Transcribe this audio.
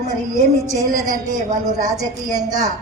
మరి ఏమి చేయలేదంటే వాళ్ళు రాజకీయంగా.